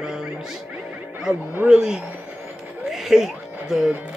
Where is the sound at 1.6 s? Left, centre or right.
Centre.